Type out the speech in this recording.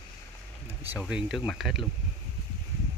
Sầu riêng trước mặt hết luôn.